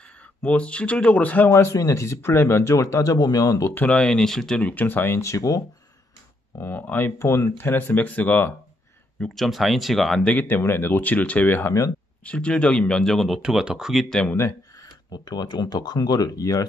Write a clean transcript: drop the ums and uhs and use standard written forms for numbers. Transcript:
뭐 실질적으로 사용할 수 있는 디스플레이 면적을 따져보면 노트 9이 실제로 6.4인치고 아이폰 XS 맥스가 6.4인치가 안 되기 때문에 노치를 제외하면 실질적인 면적은 노트가 더 크기 때문에 노트가 조금 더 큰 거를 이해할